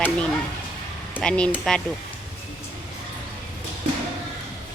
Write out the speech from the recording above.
ลานิล ปลานิลปลาดุก